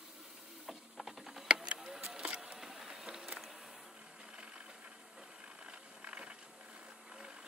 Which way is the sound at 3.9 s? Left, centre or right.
Centre.